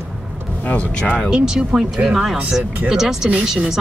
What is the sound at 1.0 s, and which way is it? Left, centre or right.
Speech, centre.